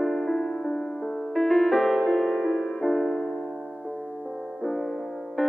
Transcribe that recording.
(no speech)